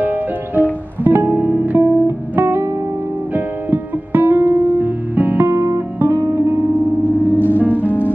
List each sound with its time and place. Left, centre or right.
0.0 s music: right
1.8 s music: right
2.3 s music: right
5.5 s guitar: right
6.3 s music: right
6.7 s music: right